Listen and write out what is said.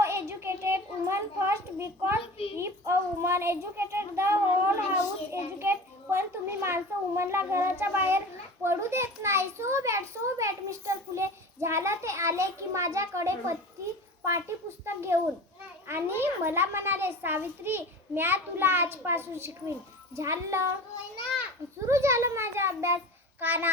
Educated woman first, because if a woman educated, the whole house educate. पण तुम्ही माणसं वुमनला घराच्या बाहेर पडू देत नाही. So bad, so bad, Mister Phule. झालं, ते आले की माझ्याकडे पाटी पुस्तक घेऊन आणि मला म्हणाले, "सावित्री, म्या तुला आजपासून शिकवीन." झालं, सुरू झालं माझा अभ्यास. काना.